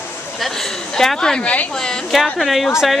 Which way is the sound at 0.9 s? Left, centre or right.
Centre.